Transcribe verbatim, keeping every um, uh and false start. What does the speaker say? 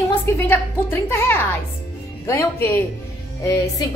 Umas que vendem por trinta reais. Ganha o quê? É, cinquenta.